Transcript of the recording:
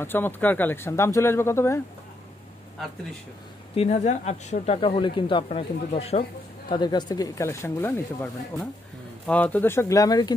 চমৎকার কালেকশন। দাম চলে আসবে কত ভাই? 3800। 3800 টাকা হলে কিন্তু আপনারা কিন্তু দর্শক তাদের কাছ থেকে এই কালেকশনগুলো নিতে পারবেন। না তো দর্শক গ্ল্যামের।